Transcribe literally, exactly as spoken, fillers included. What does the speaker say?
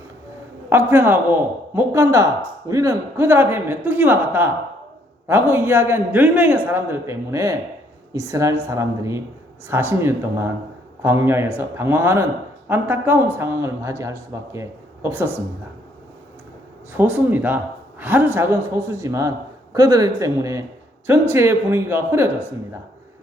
악평하고 못 간다, 우리는 그들 앞에 메뚜기와 같다 라고 이야기한 열 명의 사람들 때문에 이스라엘 사람들이 사십 년 동안 광야에서 방황하는 안타까운 상황을 맞이할 수밖에 없었습니다. 소수입니다. 아주 작은 소수지만 그들 때문에 전체의 분위기가 흐려졌습니다.